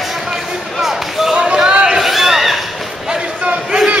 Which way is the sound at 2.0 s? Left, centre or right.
Centre.